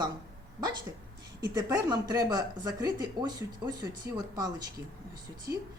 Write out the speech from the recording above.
Бачите? І тепер нам треба закрити ось оці от палички. Ось оці.